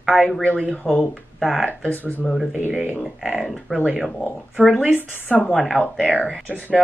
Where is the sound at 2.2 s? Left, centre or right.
Centre.